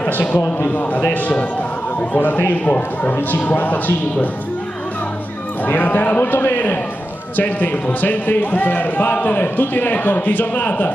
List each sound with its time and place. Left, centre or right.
0.0 s a man's voice: left
5.7 s a man's voice: left